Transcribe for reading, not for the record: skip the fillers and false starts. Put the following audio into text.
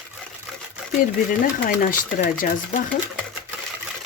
Birbirine kaynaştıracağız. Bakın.